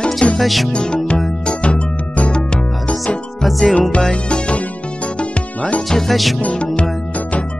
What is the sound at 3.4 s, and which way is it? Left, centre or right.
Music, centre.